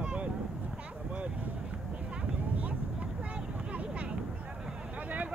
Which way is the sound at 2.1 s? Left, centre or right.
Right.